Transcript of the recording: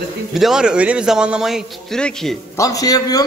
Bir de var ya öyle bir zamanlamayı tutturuyor ki. Tam şey yapıyorum.